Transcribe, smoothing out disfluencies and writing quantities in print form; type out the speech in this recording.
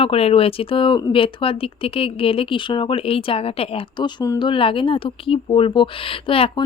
রয়েছে। তো বেথুয়ার দিক থেকে গেলে কৃষ্ণনগর এই জায়গাটা এত সুন্দর লাগে না, তো কি বলবো। তো এখন।